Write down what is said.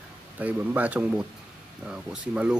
Tay bấm 3 trong 1 của Shimano.